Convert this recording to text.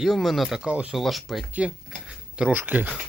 Є в мене така ось лашпетті. Трошки.